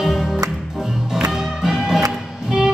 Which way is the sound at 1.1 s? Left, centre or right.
Centre.